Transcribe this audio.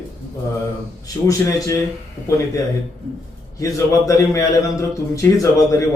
शिवसेनेचे उपनेते आहेत. ही जबाबदारी मिळाल्यानंतर तुमचीही जबाबदारी.